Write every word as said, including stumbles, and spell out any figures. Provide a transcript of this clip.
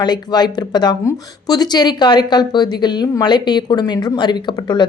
மழைக்கு வாய்ப்பிருப்பதாகவும், புதுச்சேரி, காரைக்கால் பகுதிகளிலும் மழை பெய்யக்கூடும் என்றும் அறிவிக்கப்பட்டுள்ளது.